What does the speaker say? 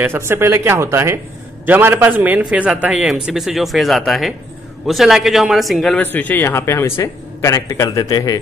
सबसे पहले क्या होता है, जो हमारे पास मेन फेज आता है या एमसीबी से जो फेज आता है उसे लाके जो हमारा single way switch है यहाँ पे हम इसे कनेक्ट कर देते हैं।